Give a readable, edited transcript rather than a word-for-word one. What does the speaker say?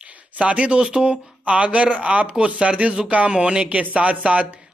साथ ही दोस्तों, अगर आपको सर्दी जुकाम होने के साथ साथ